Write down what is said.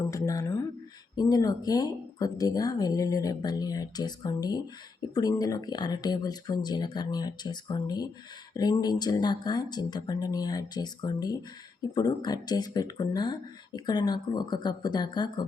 ఉంటున్నాను. ఇందులోకి కొద్దిగా వెల్లుల్లి రెబ్బల్ని యాడ్ చేసుకోండి. ఇప్పుడు ఇందులోకి అర టేబుల్ స్పూన్ జీలకర్రని యాడ్ చేసుకోండి. 2 ఇంచుల దాకా చింతపండుని యాడ్ చేసుకోండి. ఇప్పుడు కట్ చేసి పెట్టుకున్న ఇక్కడ నాకు 1 కప్పు దాకా.